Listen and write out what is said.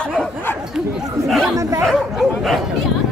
Coming back?